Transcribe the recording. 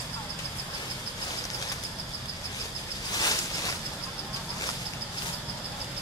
(no speech)